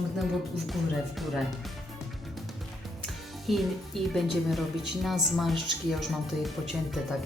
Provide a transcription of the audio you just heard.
W górę, w górę. I będziemy robić na zmarszczki. Ja już mam tutaj pocięte tak.